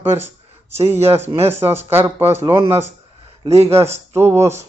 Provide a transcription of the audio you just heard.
Sillas, mesas, carpas, lonas, ligas, tubos.